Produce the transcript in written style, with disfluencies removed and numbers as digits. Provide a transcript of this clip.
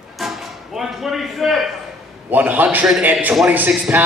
126. 126 pounds.